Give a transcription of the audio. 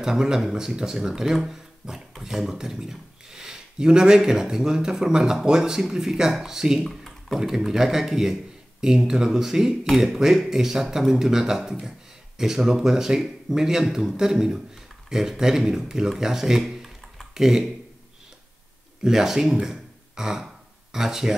Estamos en la misma situación anterior. Bueno, pues ya hemos terminado. Y una vez que la tengo de esta forma, ¿la puedo simplificar? Sí, porque mirad que aquí es introducir y después exactamente una táctica. Eso lo puedo hacer mediante un término. El término que lo que hace es que le asigna a HA.